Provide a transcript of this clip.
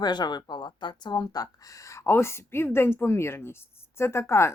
Вежа випала. Так, це вам так. А ось південь — помірність. Це така.